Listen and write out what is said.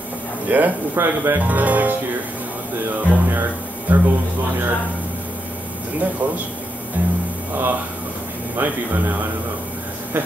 Yeah? We'll probably go back to that next year, you know, at the Boneyard, Carbone's Boneyard. Isn't that close? It might be by now, I don't know.